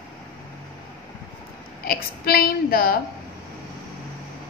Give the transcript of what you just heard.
Explain the